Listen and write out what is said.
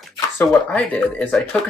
So what I did is I took a